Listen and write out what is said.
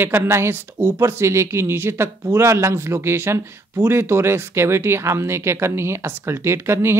करना है, ऊपर से लेके नीचे तक पूरा लंग्स लोकेशन, पूरे थोरेक्स कैविटी हमने क्या करनी है, अस्कल्टेट करनी है।